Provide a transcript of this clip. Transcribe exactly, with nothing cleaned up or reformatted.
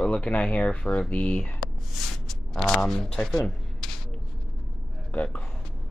We're looking at here for the um, Typhoon. Got.